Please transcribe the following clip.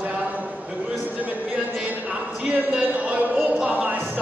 Begrüßen Sie mit mir den amtierenden Europameister.